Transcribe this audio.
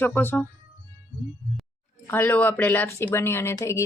શકો છો. હલો, આપણે લાપસી બની અને થઈ ગઈ.